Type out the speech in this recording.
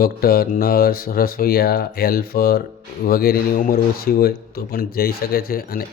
Doctor, nurse, રસોઈયા, helper વગેરેની ઉંમર ઓછી હોય તો પણ જઈ શકે છે અને.